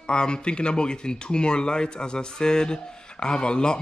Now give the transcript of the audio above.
I'm thinking about getting 2 more lights. As I said, I have a lot